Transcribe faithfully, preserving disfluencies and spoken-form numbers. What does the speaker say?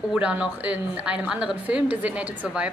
Oder noch in einem anderen Film, Designated Survivor.